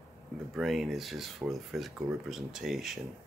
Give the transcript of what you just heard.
The brain is just for the physical representation.